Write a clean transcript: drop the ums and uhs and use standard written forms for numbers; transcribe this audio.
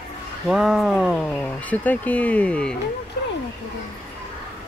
わー、素敵。これも綺麗だけど。